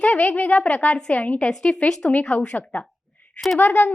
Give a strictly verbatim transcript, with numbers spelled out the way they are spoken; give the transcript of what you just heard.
इथे वेगवेगळ्या प्रकारचे आणि टेस्टी फिश तुम्ही खाऊ शकता. श्रीवर्धन.